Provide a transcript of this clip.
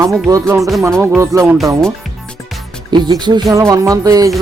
పాము గ్రోత్లో ఉంటుంది, మనము గ్రోత్లో ఉంటాము. ఈ చిక్స్ విషయంలో 1 మంత్ ఏజ్.